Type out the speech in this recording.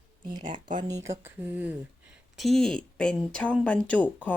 นี่แหละก็นี่ก็คือ ที่เป็นช่องบรรจุข